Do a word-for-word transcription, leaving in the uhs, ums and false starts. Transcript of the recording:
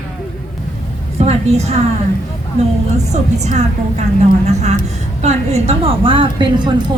สวัสดีค่ะ หนูสุพิชาโกการดอนนะคะ ก่อนอื่นต้องบอกว่าเป็นคนโค